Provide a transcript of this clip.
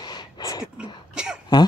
Sakit. Ha?